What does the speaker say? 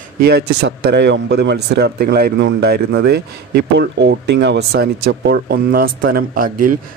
ഈ ആഴ്ച ശക്തരായ 9 മത്സരാർത്ഥികളായിരുന്നു ഉണ്ടായിരുന്നത്. ഇപ്പോൾ വോട്ടിംഗ് അവസാനിച്ചപ്പോൾ ഒന്നാം സ്ഥാനം അഖിൽ,